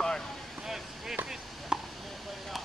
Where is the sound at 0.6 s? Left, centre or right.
Centre.